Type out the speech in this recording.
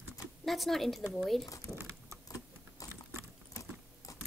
That's not Into the Void.